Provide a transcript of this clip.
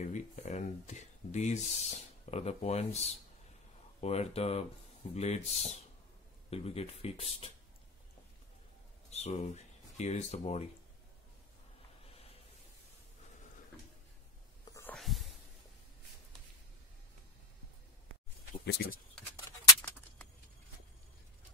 Heavy, and these are the points where the blades will be get fixed. So here is the body.